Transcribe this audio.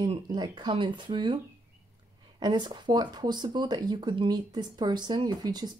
In like coming through. And it's quite possible that you could meet this person, your future.